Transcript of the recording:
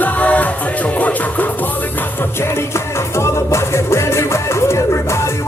Choco, choco, Jenny, Jenny, all the boys get ready, ready, everybody.